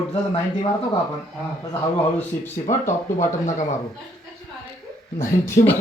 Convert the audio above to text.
जसं 90 मारतो का आपण, तसं हळूहळू SIP SIP, top to bottom नका मारू. 90.